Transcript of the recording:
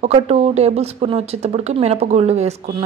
ఒక 2 table spoon వచ్చేటప్పటికి మినపగుళ్ళు వేసుకున్నాను.